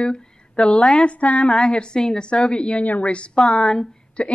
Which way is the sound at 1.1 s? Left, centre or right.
Left.